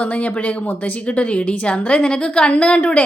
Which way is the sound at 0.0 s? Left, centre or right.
Left.